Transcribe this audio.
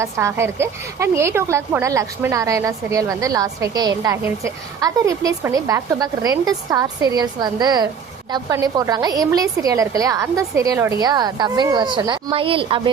ஆக இருக்கு. And 8 O clock போன லக்ஷ்மி நாராயணா சீரியல் வந்து லாஸ்ட் வீக்கே எண்ட் ஆகிருச்சு. அதை ரீப்ளேஸ் பண்ணி back to back ரெண்டு ஸ்டார் சீரியல்ஸ் வந்து டப் பண்ணி போடுறாங்க. இம்லி சீரியல் இருக்கு இல்லையா, அந்த சீரியலோடைய டப்பிங் வெர்ஷனை மயில்.